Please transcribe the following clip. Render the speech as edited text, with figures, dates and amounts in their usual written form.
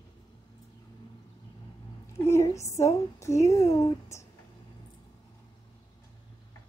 You're so cute.